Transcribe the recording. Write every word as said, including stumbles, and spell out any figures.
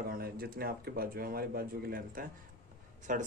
लगाना है जितने आपके बाजू है। हमारे बाजू की लेंथ है साढ़े।